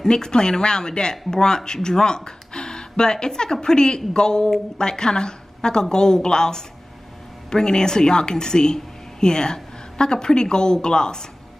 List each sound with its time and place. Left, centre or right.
0.0 s a woman's voice: centre